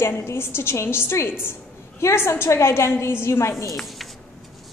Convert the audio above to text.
Identities to change streets. Here are some trig identities you might need.